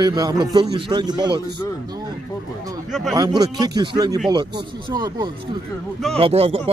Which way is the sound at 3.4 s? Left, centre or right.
Centre.